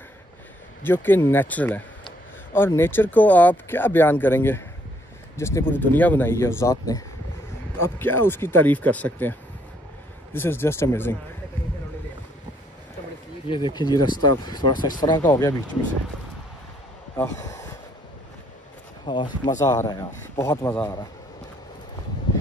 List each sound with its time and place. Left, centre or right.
0.8 s speech: centre
13.5 s speech: centre
17.2 s speech: centre
19.0 s speech: centre